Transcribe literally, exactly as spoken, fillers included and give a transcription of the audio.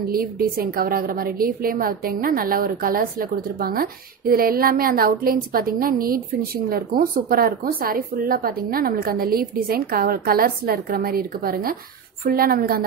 Leaf design cover ஆகுற மாதிரி லீஃப்லேயும் பார்த்தீங்கன்னா நல்லா ஒரு கலர்ஸில் கொடுத்துருப்பாங்க. இதில் எல்லாமே அந்த அவுட்லைன்ஸ் பார்த்தீங்கன்னா நீட் ஃபினிஷிங்கில் இருக்கும், சூப்பராக இருக்கும். சாரி ஃபுல்லாக பார்த்தீங்கன்னா நம்மளுக்கு அந்த லீஃப் டிசைன் கலர்ஸில் இருக்கிற மாதிரி இருக்குது பாருங்கள். ஃபுல்லாக நம்மளுக்கு அந்த